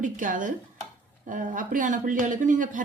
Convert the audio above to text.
பிடிக்காது. அப்படியான பிள்ளைகளுக்கு நீங்கள்.